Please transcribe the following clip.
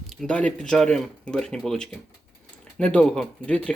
Далі піджарюємо верхні булочки. Недовго, 2-3.